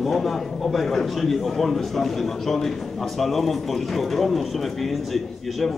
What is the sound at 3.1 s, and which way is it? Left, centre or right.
A man's voice, centre.